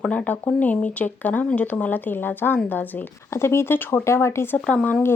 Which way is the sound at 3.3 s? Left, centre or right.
Left.